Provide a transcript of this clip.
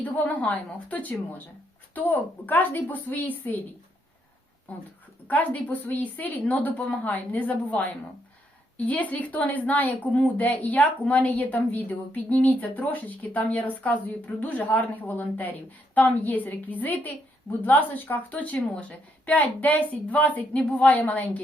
Допомагаємо, хто чим може. Хто, кожен по своїй силі. От, кожен по своїй силі, но допомагаємо, не забуваємо. Якщо хто не знає, кому, де і як, у мене є там відео. Підніміться трошечки, там я розказую про дуже гарних волонтерів. Там є реквізити, будь ласочка, хто чи може. 5, 10, 20, не буває маленьких.